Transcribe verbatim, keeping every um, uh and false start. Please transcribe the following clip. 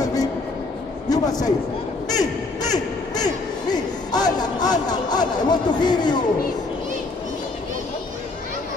You must say, me, me, me, me. Anna, Anna, Anna. I want to hear you.